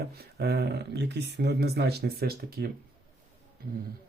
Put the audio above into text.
Якийсь неоднозначний все ж таки.